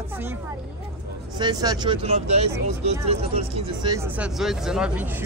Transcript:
5, 6, 7, 8, 9, 10, 11, 12, 13, 14, 15, 16, 17, 18, 19, 20.